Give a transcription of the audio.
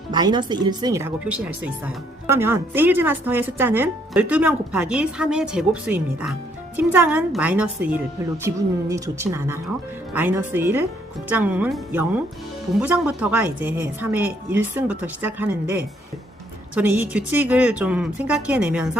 마이너스 1승이라고 표시할 수 있어요. 그러면 세일즈 마스터의 숫자는 12명 곱하기 3의 제곱수입니다. 팀장은 마이너스 1, 별로 기분이 좋진 않아요. 마이너스 1, 국장은 0, 본부장부터가 이제 3의 1승부터 시작하는데 저는 이 규칙을 좀 생각해내면서.